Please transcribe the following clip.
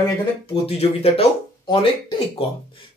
এখানে প্রতিযোগিতাটাও অনেকটাই কম।